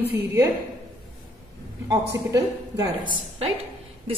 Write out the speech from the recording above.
Inferior occipital gyrus, right? This